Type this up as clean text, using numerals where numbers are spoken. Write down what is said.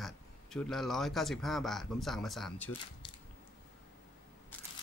ท ชุดละ195 บาท ผมสั่งมา 3 ชุด